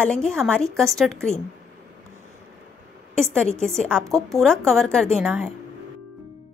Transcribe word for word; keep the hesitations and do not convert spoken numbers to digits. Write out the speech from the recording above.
डालेंगे हमारी custard cream. इस तरीके से आपको पूरा कवर कर देना है।